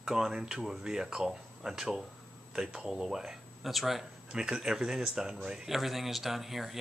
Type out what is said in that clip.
Gone into a vehicle until they pull away. That's right. I mean, because everything is done right here. Everything is done here.